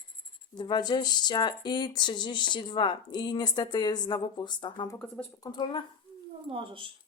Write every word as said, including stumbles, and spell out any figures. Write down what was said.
dwadzieścia i trzydzieści dwa. I niestety jest znowu pusta. Mam pokazywać kontrolne? No możesz.